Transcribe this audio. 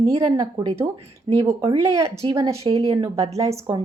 ನೀರನ್ನು ಕುಡಿದು ನೀವು ಒಳ್ಳೆಯ ಜೀವನ ಶೈಲಿಯನ್ನು ಬದಲಾಯಿಸ್ಕೊಂಡು.